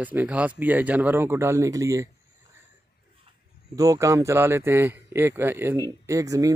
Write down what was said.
इसमें घास भी है जानवरों को डालने के लिए। दो काम चला लेते हैं, एक ज़मीन।